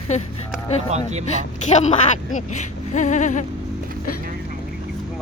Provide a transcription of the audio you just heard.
ของเค็มเหรอ เข้มมาก